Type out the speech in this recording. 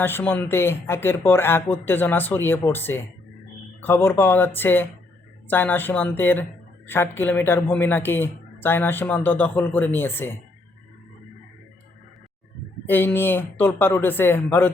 সীমান্তে একের পর এক উত্তেজনা ছড়িয়ে পড়ছে। খবর পাওয়া যাচ্ছে, চায়না সীমান্তের 60 কিলোমিটার ভূমি নাকি চায়না সীমান্ত দখল করে নিয়েছে। এই নিয়ে তোলপাড় উঠেছে ভারত।